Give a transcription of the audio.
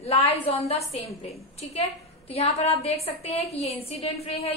lies on the same plane. ठीक है, तो यहाँ पर आप देख सकते हैं कि ये इंसिडेंट रे है।